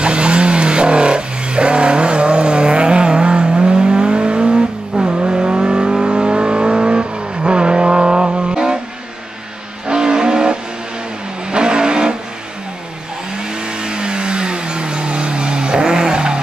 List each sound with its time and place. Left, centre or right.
0.0 s vehicle: right
9.8 s vehicle: right
13.4 s vehicle: right